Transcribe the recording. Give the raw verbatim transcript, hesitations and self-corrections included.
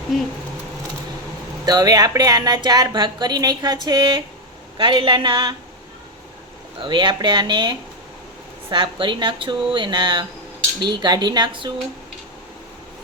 તો હવે આપણે આના ચાર ભાગ કરી નાખ્યા છે કારેલાના. હવે આપણે આને સાફ કરી નાખશું, એના બી કાઢી નાખશું.